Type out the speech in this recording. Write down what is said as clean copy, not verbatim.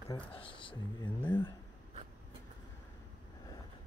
That, so you get in there.